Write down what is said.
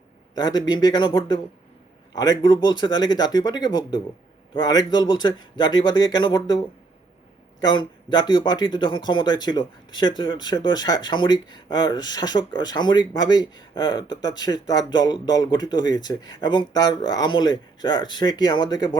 তাহলে বিএনপি কেন ভোট দেবো? আরেক গ্রুপ বলছে তাহলে কি জাতীয় পার্টিকে ভোট দেবো? তবে আরেক দল বলছে জাতীয় পার্টিকে কেন ভোট দেবো? কারণ জাতীয় পার্টি তো যখন ক্ষমতায় ছিল সে তো সামরিক শাসক, সামরিকভাবেই তার দল গঠিত হয়েছে এবং তার আমলে সে কি আমাদেরকে ভোট